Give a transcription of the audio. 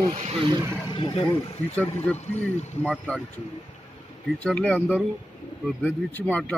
టీచర్కి చెప్పి మాట్లాడించింది. టీచర్లే అందరూ బెదిరించి.